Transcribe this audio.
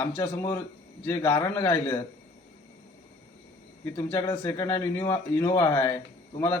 आमच्यासमोर जे गाऱ्हाणं गायलं की तुमच्याकडे सेकंड हँड इनोवा आहे, तुम्हाला.